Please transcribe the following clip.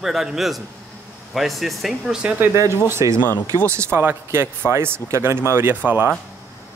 Verdade mesmo, vai ser 100% a ideia de vocês, mano. O que vocês falar que quer que faz, o que a grande maioria falar.